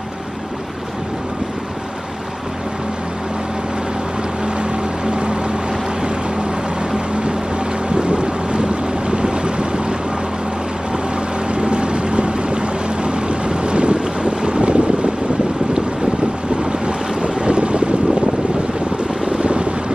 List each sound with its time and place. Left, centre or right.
5.0 s boat: right
7.9 s boat: right
11.5 s boat: right
16.8 s boat: right
19.2 s vehicle: right